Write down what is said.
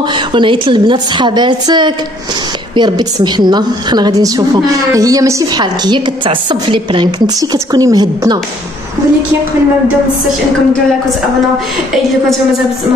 ونعيط للبنات صحاباتك، ويا ربي تسمح لنا. حنا غادي نشوفوا. هي ماشي فحالك، هي كتعصب في les pranks، انت كتكوني مهدنه. ولكن قبل ما نبداو ما تنساوش انكم ديروا like وتابوناو الا كنتو مازال.